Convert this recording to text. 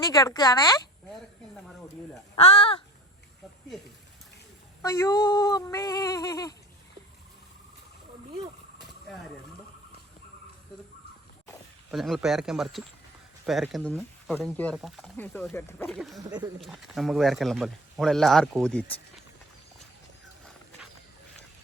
കിടക്കുകയാണേ. ആ, അയ്യോ അമ്മേ. അപ്പോൾ ഞങ്ങൾ പേരക്കം പറിച്ചു, പേരക്കം തിന്ന്. അവിടെ എനിക്ക് പേരക്കാം, നമുക്ക് പേരക്കെല്ലാം പോലെ. നമ്മളെല്ലാവർക്കും ഓതി വെച്ച്.